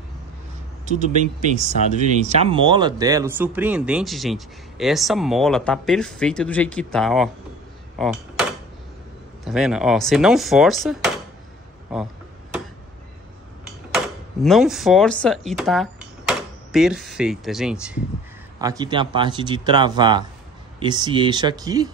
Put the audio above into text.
Tudo bem pensado, viu, gente? A mola dela, o surpreendente, gente, essa mola tá perfeita do jeito que tá, ó. Ó. Tá vendo? Ó, você não força, ó. Não força e tá perfeita, gente. Aqui tem a parte de travar esse eixo aqui.